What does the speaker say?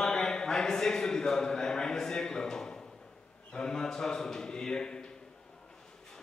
-1 સુધી જવાનું છે, એટલે -1 લખો. ધનમાં 6 સુધી 1.